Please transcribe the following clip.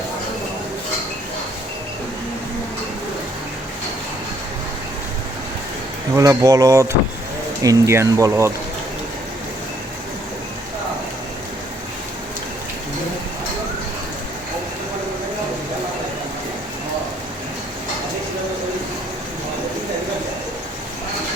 এগুলা বলদ, ইন্ডিয়ান বলদ।